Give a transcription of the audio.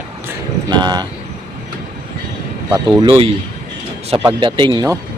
Na patuloy sa pagdating, no?